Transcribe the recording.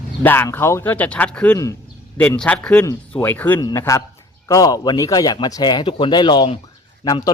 ด่างเขาก็จะชัดขึ้น เด่นชัดขึ้นสวยขึ้นนะครับ ก็วันนี้ก็อยากมาแชร์ให้ทุกคนได้ลองนำต้น